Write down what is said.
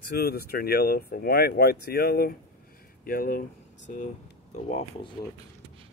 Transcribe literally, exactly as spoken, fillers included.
Two, this turned yellow from white, white to yellow, yellow to the waffles look.